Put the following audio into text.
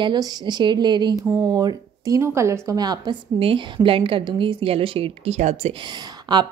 Yellow shade ले रही हूँ और तीनों कलर्स को मैं आपस में ब्लेंड कर दूँगी इस येलो शेड की हेल्प से। आप।